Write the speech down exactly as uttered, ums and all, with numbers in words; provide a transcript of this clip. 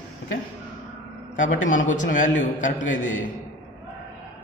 Okay, కాబట్టి మనకు వచ్చిన వాల్యూ కరెక్ట్గా ఇది.